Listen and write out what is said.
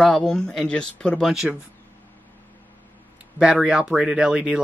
Problem and just put a bunch of battery operated LED